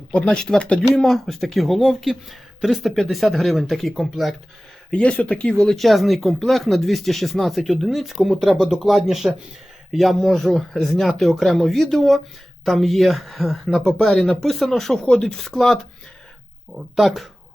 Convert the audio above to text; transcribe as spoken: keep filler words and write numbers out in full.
одна четверта дюйма, ось такі головки, триста п'ятдесят гривень такий комплект. Є отакий величезний комплект на двісті шістнадцять одиниць. Кому треба докладніше, я можу зняти окремо відео. Там є на папері написано, що входить в склад. Так.